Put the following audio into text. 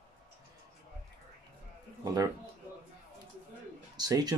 Well, they're Sage.